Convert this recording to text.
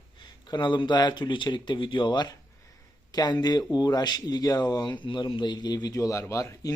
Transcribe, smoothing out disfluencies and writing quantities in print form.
Kanalımda her türlü içerikte video var. Kendi uğraş, ilgi alanlarımla ilgili videolar var.